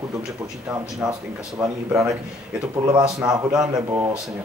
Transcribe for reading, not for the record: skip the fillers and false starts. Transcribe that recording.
Pokud dobře počítám, 13 inkasovaných branek. Je to podle vás náhoda, nebo se